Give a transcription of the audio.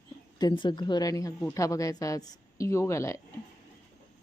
त्यांचं घर आणि हा गोठा बघायचा आज योग आलाय.